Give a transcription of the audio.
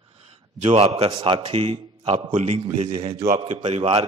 जो आपका साथी आपको लिंक भेजे हैं, जो आपके परिवार।